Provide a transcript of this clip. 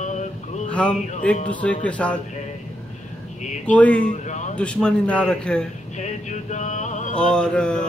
हम एक दूसरे के साथ कोई दुश्मनी ना रखें और।